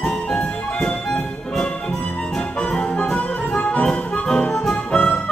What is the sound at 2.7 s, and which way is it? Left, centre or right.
Music, centre.